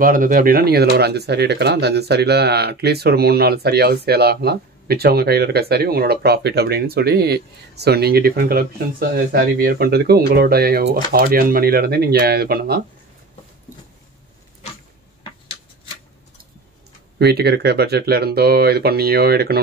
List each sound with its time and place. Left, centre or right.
0.0 s speech: right
17.2 s speech: right